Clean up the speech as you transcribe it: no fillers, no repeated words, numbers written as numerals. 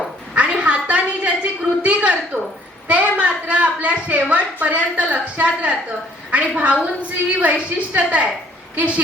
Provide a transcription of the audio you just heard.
आणि हाताने ज्याची कृती करतो ते मात्र आपल्या शेवटपर्यंत लक्षात राहतं. आणि भाऊंची ही वैशिष्ट्यता आहे की.